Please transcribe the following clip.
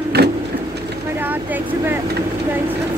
My dad digs a bit.